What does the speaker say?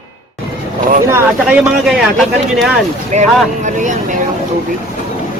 Oo. Yun na, at saka yung mga ganyan, tanggalin nyo na yan. Merong ano yan, merong tubig.